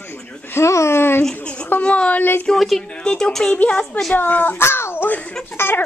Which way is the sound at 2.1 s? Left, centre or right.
Left.